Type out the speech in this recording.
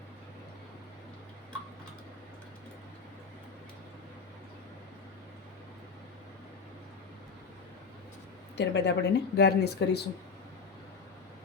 ત્યારબાદ આપણે એને ગાર્નિશ કરીશું.